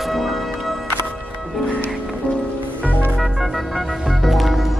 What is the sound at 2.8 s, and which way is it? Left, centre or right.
Music, left.